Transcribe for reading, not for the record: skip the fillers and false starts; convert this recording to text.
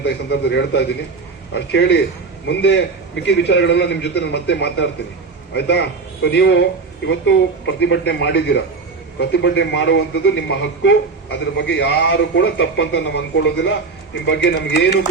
ಅಂತ ಈ ಸಂದರ್ಭದಲ್ಲಿ ಹೇಳ್ತಾ ಇದ್ದೀನಿ. ಅಷ್ಟು ಹೇಳಿ ಮುಂದೆ ಮಿಕ್ಕಿದ ವಿಚಾರಗಳೆಲ್ಲ ನಿಮ್ಮ ಜೊತೆ ನಾನು ಮತ್ತೆ ಮಾತಾಡ್ತೀನಿ, ಆಯ್ತಾ? ಸೊ ನೀವು ಇವತ್ತು ಪ್ರತಿಭಟನೆ ಮಾಡಿದ್ದೀರಾ. ಪ್ರತಿಭಟನೆ ಮಾಡುವಂಥದ್ದು ನಿಮ್ಮ ಹಕ್ಕು. ಅದ್ರ ಬಗ್ಗೆ ಯಾರು ಕೂಡ ತಪ್ಪಂತ ನಾವು ಅನ್ಕೊಳ್ಳೋದಿಲ್ಲ. ನಿಮ್ಮ ಬಗ್ಗೆ ನಮ್ಗೇನು.